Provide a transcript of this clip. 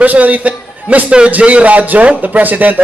Personally thank Mr. J. Rajo, the president.